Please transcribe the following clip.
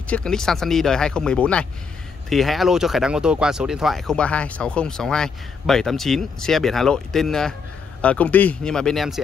Chiếc Nissan Sunny đời 2014 này thì hãy alo cho Khải Đăng ô tô qua số điện thoại 032 6062 789, xe biển Hà Nội, tên công ty, nhưng mà bên em sẽ.